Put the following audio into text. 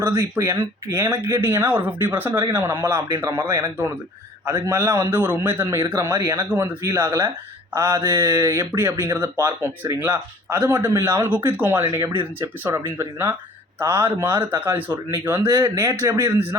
இப்போ எனக்கு கேட்டிங்கன்னா ஒரு 50% வரைக்கும் நம்ம நம்பலாம் அப்படின்ற மாதிரி தான் எனக்கு தோணுது. அதுக்கு மேலாம் வந்து ஒரு உண்மைத்தன்மை இருக்கிற மாதிரி எனக்கும் வந்து ஃபீல் ஆகலை. அது எப்படி அப்படிங்கிறத பார்ப்போம், சரிங்களா? அது மட்டும் இல்லாமல் குக் வித் கோமாளி இன்றைக்கி எப்படி இருந்துச்சு எபிசோட் அப்படின்னு பார்த்தீங்கன்னா, தாறு மாறு தக்காளி சோறு. இன்றைக்கி வந்து நேற்று எப்படி இருந்துச்சுன்னா